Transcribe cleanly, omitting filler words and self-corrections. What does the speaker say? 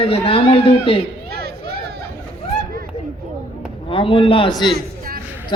अमोल दुटे, अमोलला असेल.